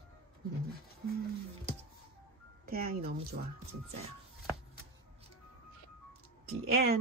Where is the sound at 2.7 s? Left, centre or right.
Right.